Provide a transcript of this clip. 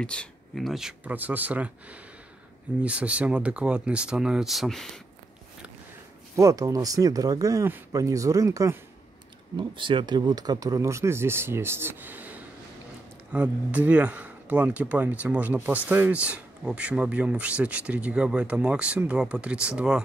Иначе процессоры не совсем адекватные становятся. Плата у нас недорогая, по низу рынка. Но все атрибуты, которые нужны, здесь есть. Две планки памяти можно поставить. В общем объемом 64 гигабайта максимум, 2 по 32.